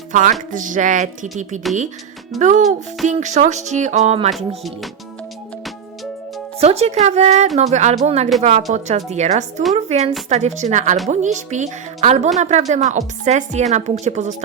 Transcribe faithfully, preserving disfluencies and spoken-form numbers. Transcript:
Fakt, że T T P D był w większości o Mattim Healym. Co ciekawe, nowy album nagrywała podczas The Eras Tour, więc ta dziewczyna albo nie śpi, albo naprawdę ma obsesję na punkcie pozostałych.